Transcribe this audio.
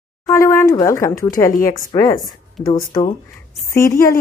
Hello and welcome to Telly Express. दोस्तों, serial.